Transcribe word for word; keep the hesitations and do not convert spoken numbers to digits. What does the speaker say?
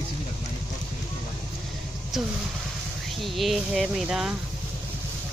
तो ये है मेरा।